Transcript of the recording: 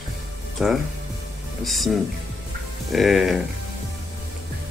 Tá? Assim,